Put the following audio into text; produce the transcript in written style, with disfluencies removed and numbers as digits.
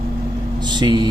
Si.